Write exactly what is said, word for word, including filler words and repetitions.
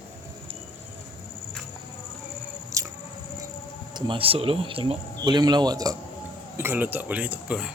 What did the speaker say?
Kita masuk dulu, tengok boleh melawat tak. Kalau tak boleh, tak apa.